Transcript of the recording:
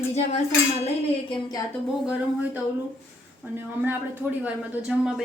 બીજા વાસણમાં લઈ લઈએ, કેમ કે આ તો બહુ ગરમ હોય તવલું, અને હમણાં આપણે થોડી વારમાં તો જમવા.